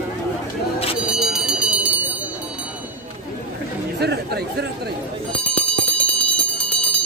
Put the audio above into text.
سرح الطريق، سرح الطريق.